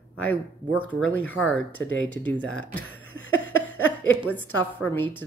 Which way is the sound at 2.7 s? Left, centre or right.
Centre.